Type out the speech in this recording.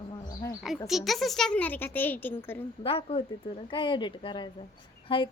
आणि ती तसंच टाकणार आहे का ते एडिटिंग करून? दाखवते तुला काय एडिट करायचं हाय.